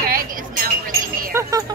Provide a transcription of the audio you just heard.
Greg is now really here.